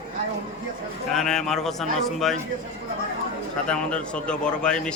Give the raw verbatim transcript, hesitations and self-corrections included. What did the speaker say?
এখানে মারুফ হাসান মাসুম ভাই, সাথে আমাদের সদ্য বড় ভাই।